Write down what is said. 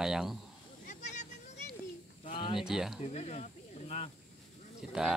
Ini dia. Kita.